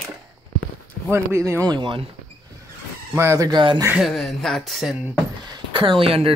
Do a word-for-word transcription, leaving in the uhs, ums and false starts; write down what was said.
Wouldn't be the only one. My other gun, and that's in currently under.